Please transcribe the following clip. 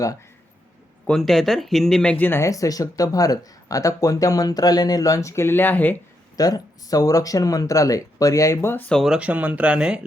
कोणते आहे? तर हिंदी मॅगझिन आहे सशक्त भारत. आता कोणत्या मंत्रालयाने लॉन्च केलेले आहे? तर संरक्षण मंत्रालय. पर्याय ब, संरक्षण मंत्रालयाने.